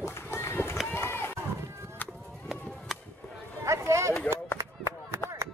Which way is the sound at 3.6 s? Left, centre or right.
Right.